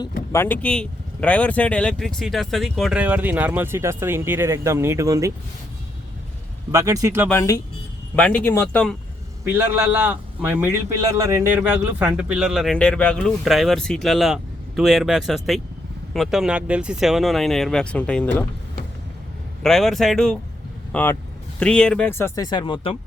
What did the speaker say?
బండికి driver side electric seat వస్తుంది, కో డ్రైవర్ది normal seat వస్తుంది. ఇంటీరియర్ ఎక్దమ్ నీట్గా ఉంది. బకెట్ సీట్ల బండి. బండికి మొత్తం పిల్లర్లల్లా మిడిల్ పిల్లర్ల రెండు ఎయిర్ బ్యాగులు, ఫ్రంట్ పిల్లర్ల రెండు ఎయిర్ బ్యాగులు, డ్రైవర్ సీట్లలో two air bags వస్తాయి. మొత్తం నాకు తెలిసి 7, 9 ఎయిర్ బ్యాగ్స్ ఉంటాయి ఇందులో. Driver side three air bags వస్తాయి సార్ మొత్తం.